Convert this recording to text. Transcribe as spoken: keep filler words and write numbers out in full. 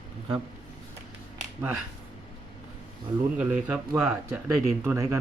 นะครับ มา มาลุ้นกันเลยครับว่าจะได้เด่นตัวไหนกัน